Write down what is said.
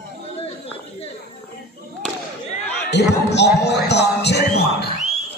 এবং অভয় তার ট্রেডমার্ক।